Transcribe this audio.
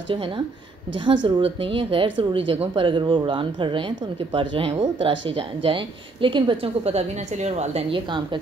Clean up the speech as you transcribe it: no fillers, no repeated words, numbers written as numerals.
जो है ना, जहाँ ज़रूरत नहीं है, गैर ज़रूरी जगहों पर अगर वो उड़ान भर रहे हैं तो उनके पर जो हैं वो तराशे जाएँ, लेकिन बच्चों को पता भी ना चले और वालिदैन ये काम करते।